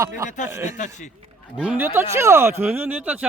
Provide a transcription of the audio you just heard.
내 타치, 내 타치. 뭔 내 타치야? 전혀 내 타치.